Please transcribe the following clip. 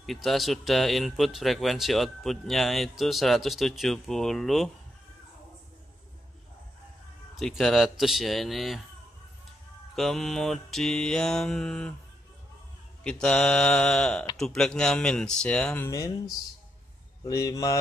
Kita sudah input frekuensi outputnya itu 170 300 ya ini. Kemudian kita dupleknya mins ya, mins 5.